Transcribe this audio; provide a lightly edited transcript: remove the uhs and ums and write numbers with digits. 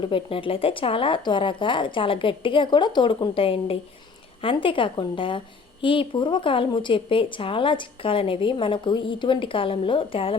పెట్టినట్లయితే చాలా త్వరగా చాలా గట్టిగా కూడా తోడుకుంటాయండి. అంతేకాకుండా ఈ పూర్వకాలము చెప్పే చాలా చిట్కాలు అనేవి మనకు ఇటువంటి కాలంలో చాలా.